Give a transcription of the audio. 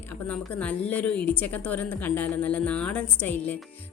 അപ്പം നമുക്ക് നല്ലൊരു ഇടിച്ചക്കത്തോരൻ കണ്ടാലോ, നല്ല നാടൻ സ്റ്റൈലിൽ.